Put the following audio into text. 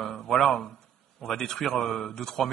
Voilà, on va détruire 2-3.